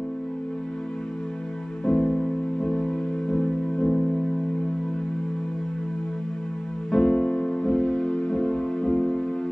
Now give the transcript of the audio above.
(no speech)